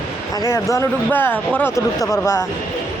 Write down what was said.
আগে আর দোকানে ঢুকবা, পরেও তো ঢুকতে পারবা।